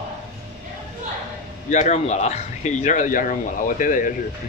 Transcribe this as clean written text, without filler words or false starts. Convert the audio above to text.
颜色没了，一点颜色没了，我猜的也是。